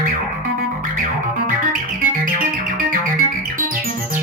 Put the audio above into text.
(no speech)